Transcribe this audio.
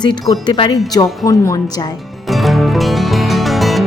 Visit করতে পারি যখন মন চায়।